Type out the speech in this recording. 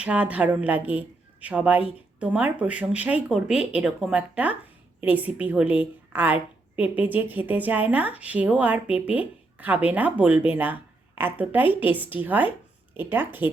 অসাধারণ লাগে। সবাই তোমার প্রশংসাই করবে এরকম একটা রেসিপি হলে। আর পেঁপে যে খেতে চায় না সেও আর পেঁপে খাবে না বলবে না, এতটাই টেস্টি হয় এটা খেতে।